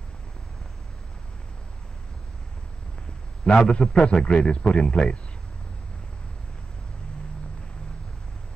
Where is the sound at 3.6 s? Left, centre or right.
Left.